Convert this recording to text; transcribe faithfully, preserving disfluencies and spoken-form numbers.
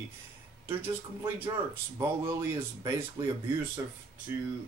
They're just complete jerks. Bo Willie is basically abusive to